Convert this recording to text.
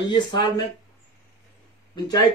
ये साल में पंचायत।